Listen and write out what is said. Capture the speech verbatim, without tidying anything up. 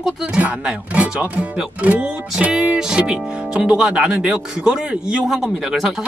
코드는 잘 안 나요. 그죠? 오, 칠, 십이 정도가 나는데요. 그거를 이용한 겁니다. 그래서.